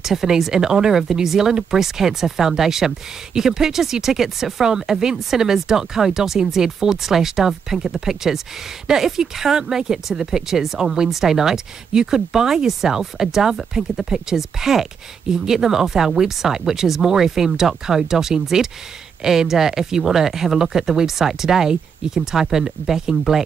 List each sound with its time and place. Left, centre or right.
0.0 s speech: centre